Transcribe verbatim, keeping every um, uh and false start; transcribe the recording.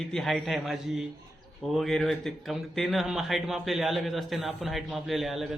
किती हाईट आहे माझी वगैरे. ते कम ते ना हाईट मापलेले अलगच असते ना, आपण हाईट मापलेले अलगच.